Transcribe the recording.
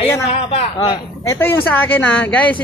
Ayan ah. Ito yung sa akin ah, guys.